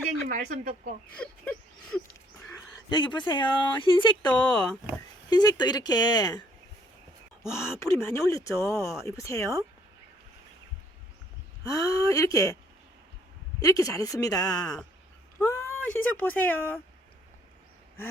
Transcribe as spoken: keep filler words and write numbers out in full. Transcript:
선생님 말씀 듣고. 여기 보세요. 흰색도 흰색도 이렇게 와, 뿌리 많이 올렸죠. 이 보세요. 아, 이렇게 이렇게 잘했습니다. 아, 흰색 보세요.